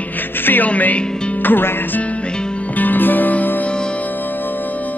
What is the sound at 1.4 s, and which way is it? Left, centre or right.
Speech, left.